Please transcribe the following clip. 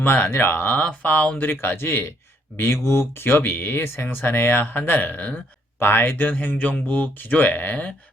아니라 파운드리까지 미국 기업이 생산해야 한다는 바이든 행정부 기조에